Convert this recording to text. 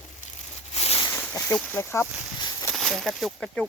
กระจุกเลยครับ เสียงกระจุกกระจุก